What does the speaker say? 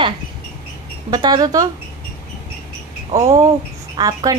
बता दो तो। ओ आपका।